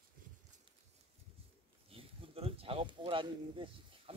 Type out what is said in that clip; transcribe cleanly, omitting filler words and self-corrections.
일꾼들은 작업복을 안 입는데.